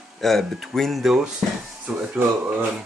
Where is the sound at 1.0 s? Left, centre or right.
Centre.